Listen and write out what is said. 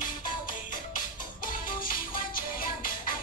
包围。我不喜欢这样的爱。